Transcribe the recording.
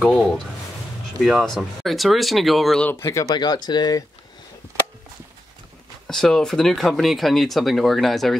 Gold. Should be awesome. All right, so we're just gonna go over a little pickup I got today. So for the new company, kind of need something to organize everything.